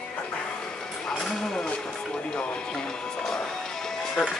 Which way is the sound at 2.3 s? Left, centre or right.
Left.